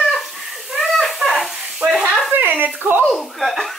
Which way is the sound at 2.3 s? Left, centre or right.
Right.